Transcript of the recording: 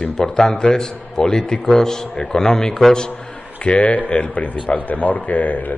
Importantes, políticos, económicos, que el principal temor que le